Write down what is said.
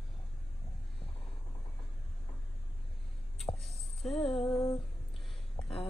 So I